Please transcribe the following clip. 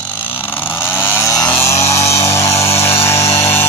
(no speech)